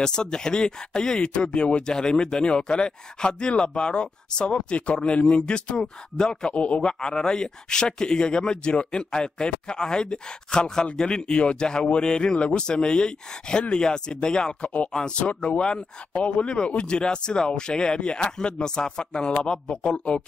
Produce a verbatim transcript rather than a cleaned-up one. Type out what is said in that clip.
Saddexdii ayay Etoobiya wajahday midani oo kale. Haddii la baadho sababtii Korneyl Mingistu dalka uu uga cararay, shaki igagama jiro in ay qayb ka ahayd khalkhalgelin iyo jahawareerin lagu sameeyey xilligaasi dagaalka oo aan soo dhowaan, oo weliba u jira, sida uu sheegay Abiy Axmed, masaafo dhan laba boqol oo.